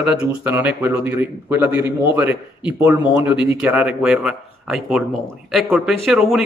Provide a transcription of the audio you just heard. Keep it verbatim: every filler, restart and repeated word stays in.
Giusta non è quello di, quella di rimuovere i polmoni o di dichiarare guerra ai polmoni. Ecco, il pensiero unico.